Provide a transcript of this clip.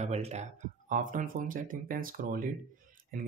Double tap. After on phone setting pane, scroll it and